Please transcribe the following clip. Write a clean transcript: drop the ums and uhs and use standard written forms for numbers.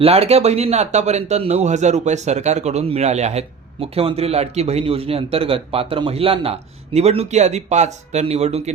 लाडक्या बहिणींना आतापर्यंत 9,000 रुपये सरकारकडून मिळाले आहेत. मुख्यमंत्री लाडकी बहीण योजनेअंतर्गत पात्र महिलांना निवडणुकीआधी 5 तर निवडणुकी.